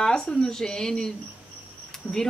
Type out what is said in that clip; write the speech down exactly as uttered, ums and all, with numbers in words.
Passa no gene, vira.